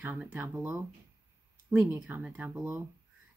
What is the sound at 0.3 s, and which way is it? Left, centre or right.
Speech, right.